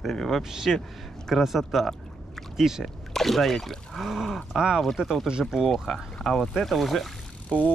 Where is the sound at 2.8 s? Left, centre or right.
Centre.